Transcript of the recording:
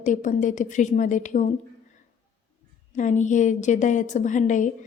ते पण देते फ्रीजमध्ये ठेवून. आणि हे जे दह्याचं भांडं आहे.